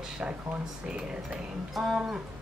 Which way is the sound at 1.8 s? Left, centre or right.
Centre.